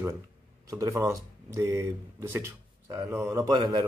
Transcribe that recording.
Son teléfonos de desecho. O sea, no puedes vender.